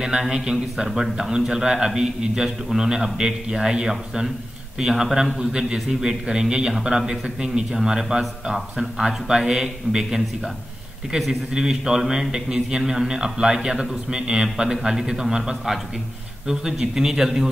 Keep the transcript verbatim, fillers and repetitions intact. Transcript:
लेना है क्योंकि सर्वर डाउन चल रहा है, अभी जस्ट उन्होंने अपडेट किया है ये ऑप्शन। तो यहाँ पर हम कुछ देर जैसे ही वेट करेंगे, यहाँ पर आप देख सकते हैं नीचे हमारे पास ऑप्शन आ चुका है वैकेंसी का, ठीक है। CCTV instalment technician में हमने अप्लाई किया था तो उसमें पद खाली थे तो हमारे पास आ चुके हैं। दोस्तों जितनी जल्दी हो।